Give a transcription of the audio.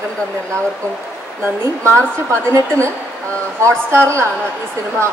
തന്ന എല്ലാവർക്കും നന്ദി. മാർച്ച് 18-ന് ഹോട്ട്സ്റ്റാറിലാണ് ഈ സിനിമ.